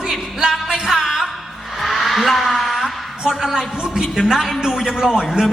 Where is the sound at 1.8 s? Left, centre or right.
Centre.